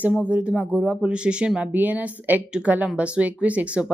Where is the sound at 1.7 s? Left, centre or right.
Right.